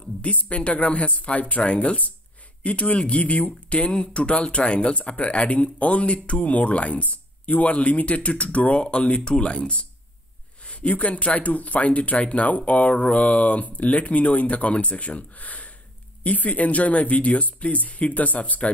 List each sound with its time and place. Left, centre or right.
0.2 s speech: left